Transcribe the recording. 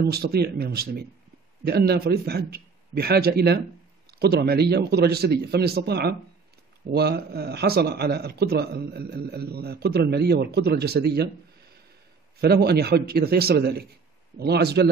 المستطيع من المسلمين، لأن فريضة الحج بحاجة إلى قدرة مالية وقدرة جسدية، فمن استطاع وحصل على القدرة المالية والقدرة الجسدية فله أن يحج إذا تيسر ذلك. والله عز وجل.